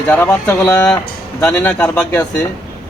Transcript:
যারা বাচ্চাগুলা জানি না কার ভাগ্যে আছে।